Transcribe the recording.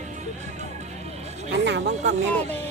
หันหน้ามองกล้องแน่ลูก